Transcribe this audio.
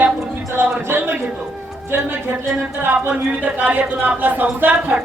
या पृथ्वी तलावर जन्म घेतो. जन्म घेतल्यानंतर आपण विविध कार्यातून आपला संसार थाटतो.